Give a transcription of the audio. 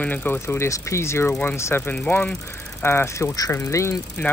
Going to go through this P0171 fuel trim lean. Now